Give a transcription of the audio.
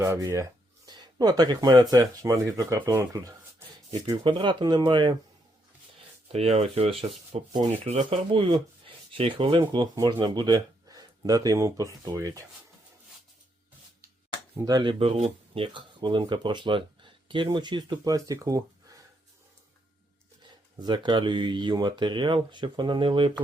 Ржавіє. Ну, а так як в мене це шмат гіпсокартону, тут і пів квадрата немає, то я ось його зараз повністю зафарбую. Ще й хвилинку можна буде дати йому постоять. Далі беру, як хвилинка пройшла, кельму чисту пластикову, закалюю її в матеріал, щоб вона не липла.